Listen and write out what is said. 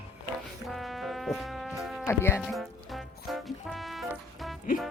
아, 미안해.